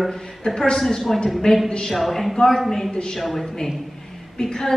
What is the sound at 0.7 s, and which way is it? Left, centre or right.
A woman's voice, centre.